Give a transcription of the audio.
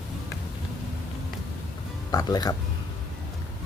ตัดเลยครับ